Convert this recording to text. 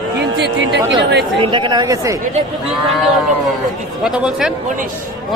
কিনছি, তিনটা কিনা হয়েছে। তিনটা কেনা হয়ে গেছে। এটা একটু 20 ভাঙে অল্প কম করতেছি। কত বলছেন? 19।